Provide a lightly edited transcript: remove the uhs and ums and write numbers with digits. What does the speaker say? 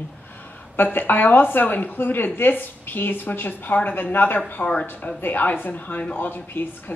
But I also included this piece, which is part of another part of the Isenheim altarpiece, because